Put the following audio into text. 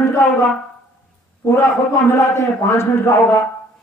Minute का होगा, पूरा खुतबा मिलाते हैं 5 मिनट का होगा।